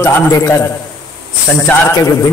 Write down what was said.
दान देकर संचार के विभिन्न।